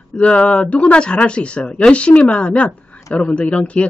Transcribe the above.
누구나 잘할 수 있어요. 열심히만 하면 여러분도 이런 기회.